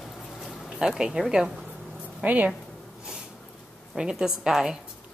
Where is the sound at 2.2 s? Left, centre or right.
Right.